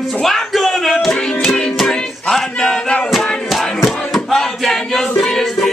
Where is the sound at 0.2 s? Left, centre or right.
Centre.